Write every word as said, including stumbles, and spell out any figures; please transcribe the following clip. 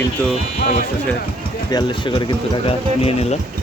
কিন্তু অবশেষে বিয়াল্লিশশো করে কিন্তু টাকা নিয়ে নিল।